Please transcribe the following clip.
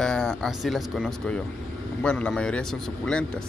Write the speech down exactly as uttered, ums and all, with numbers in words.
Uh, así las conozco yo. Bueno, la mayoría son suculentas.